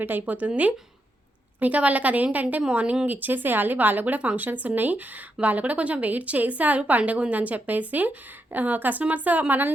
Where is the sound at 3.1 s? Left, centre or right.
Right.